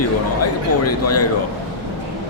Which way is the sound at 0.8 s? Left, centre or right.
Left.